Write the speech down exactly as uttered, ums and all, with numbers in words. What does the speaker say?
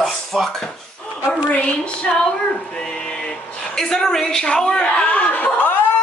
The fuck? A rain shower, bitch. Is that a rain shower? Yeah. Oh!